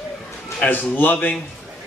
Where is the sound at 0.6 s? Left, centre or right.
Left.